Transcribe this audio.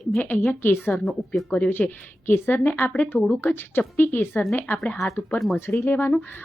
મેં અહીંયા કેસરનો ઉપયોગ કર્યો છે. કેસરને આપણે થોડુંક જ ચપટી કેસરને આપણે હાથ ઉપર મસળી લેવાનું.